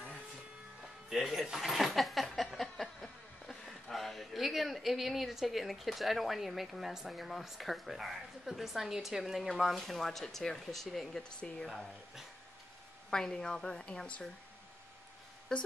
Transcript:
Dig it. All right, You can, if you need to take it in the kitchen. I don't want you to make a mess on your mom's carpet. All right. I have to put this on YouTube and then your mom can watch it too, because she didn't get to see you. All right. Finding all the answer. This